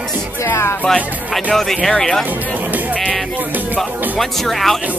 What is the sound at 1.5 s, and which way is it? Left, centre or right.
Speech, centre.